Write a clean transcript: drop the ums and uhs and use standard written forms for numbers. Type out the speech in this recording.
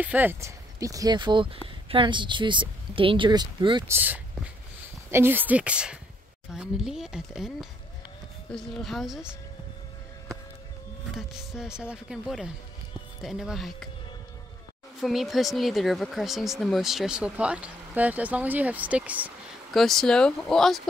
Fit. Be careful. Try not to choose dangerous routes. And your sticks. Finally, at the end, those little houses. That's the South African border. The end of our hike. For me personally, the river crossing is the most stressful part, but as long as you have sticks, go slow or ask for